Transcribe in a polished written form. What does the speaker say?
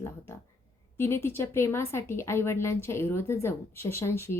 होता. तिने तिच्या प्रेमासाठी आईवडिलांच्या विरोधात जाऊन शशांकशी.